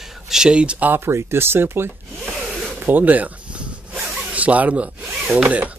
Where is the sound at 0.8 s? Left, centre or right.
Right.